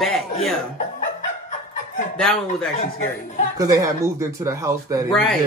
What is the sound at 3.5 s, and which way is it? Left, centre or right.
Speech, centre.